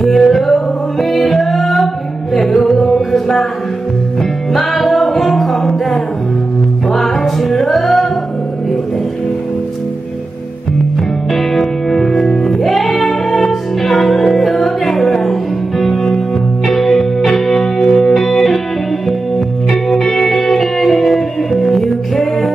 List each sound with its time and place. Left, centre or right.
0.0 s music: centre
2.7 s music: centre
6.9 s music: centre
11.3 s music: centre
19.9 s music: centre